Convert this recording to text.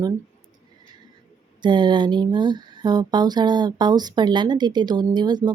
तर आणि मग पावसाळा पाऊस पडला ना तिथे 2 दिवस, मग.